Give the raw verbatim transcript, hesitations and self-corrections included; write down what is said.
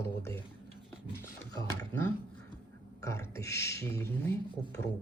Колоди гарна, карти щільні, упругі.